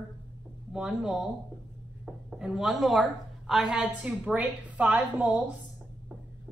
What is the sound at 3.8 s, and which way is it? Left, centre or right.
A woman's voice, centre.